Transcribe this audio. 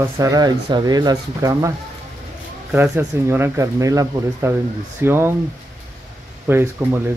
Pasar a Isabel a su cama. Gracias, señora Carmela, por esta bendición. Pues como les